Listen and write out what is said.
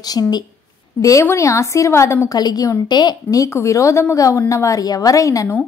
వచ్చింది. దేవుని ఆశీర్వాదము కలిగి ఉంటే నీకు విరోధముగా ఉన్నవారు ఎవరైనను.